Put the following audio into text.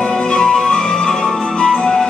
(no speech)